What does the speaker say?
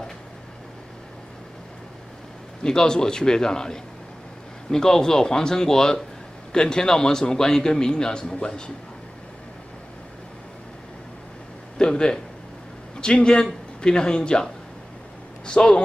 你告诉我区别在哪里？你告诉我黄承国跟天道盟什么关系？跟民进党什么关系？对不对？今天凭良心讲，收容。